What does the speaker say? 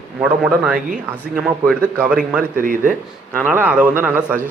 மொட மொடன்னு ஆகி அசிங்கமாக போயிடுது, கவரிங் மாதிரி தெரியுது. அதனால் அதை வந்து நாங்கள் சஜஸ்ட்.